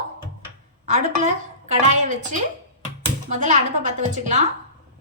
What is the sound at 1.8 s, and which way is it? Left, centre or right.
Speech, centre.